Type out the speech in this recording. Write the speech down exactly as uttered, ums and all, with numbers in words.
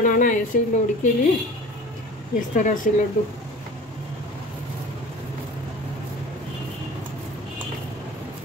बनाना ऐसे ही लोहड़ी के लिए इस तरह से लड्डू।